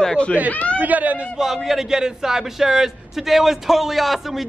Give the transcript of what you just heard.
Actually. Okay, we got to end this vlog. We got to get inside. But Sharers, today was totally awesome. We